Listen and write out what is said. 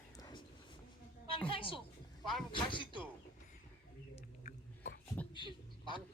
পান খাইছো? পান খাইছি তো। পান।